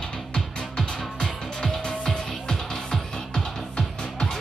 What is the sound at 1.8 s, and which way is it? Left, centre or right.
Music, left.